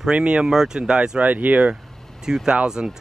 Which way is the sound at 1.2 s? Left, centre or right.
Right.